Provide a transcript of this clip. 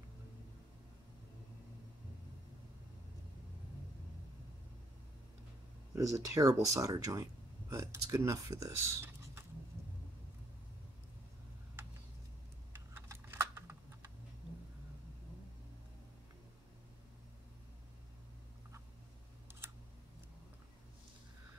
That is a terrible solder joint, but it's good enough for this.